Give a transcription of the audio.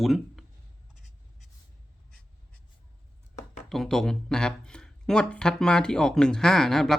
ตรงๆนะครับ งวดถัดมาที่ออก 15 นะครับ